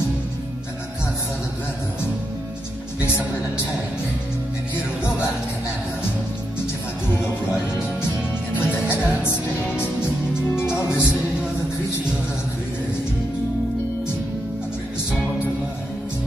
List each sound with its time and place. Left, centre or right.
8.5 s music: left
10.5 s music: left